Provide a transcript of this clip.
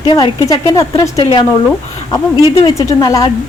വരിക്ക ചക്കന്റെ അത്ര ഇഷ്ടമില്ല എന്നുള്ളൂ. അപ്പം ഇത് വെച്ചിട്ട് നല്ല